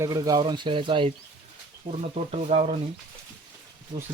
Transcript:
आपल्याकडे गावरान शेळ्याचं आहेत, पूर्ण टोटल गावरान आहे. दुसरी.